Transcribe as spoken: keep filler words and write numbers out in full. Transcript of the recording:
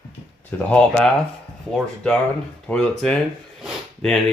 To the hall bath, floors are done, toilet's in. Vanity.